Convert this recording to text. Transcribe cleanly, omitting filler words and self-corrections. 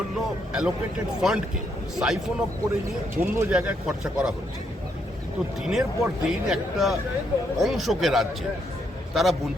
জন্য allocated ফান্ডকে siphon of করে নিয়ে অন্য জায়গায় খরচা করা হচ্ছে। তো দিনের পর দিন একটা অংশকে রাজ্যে তারা বঞ্চিত।